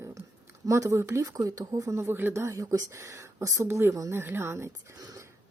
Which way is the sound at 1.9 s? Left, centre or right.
Right.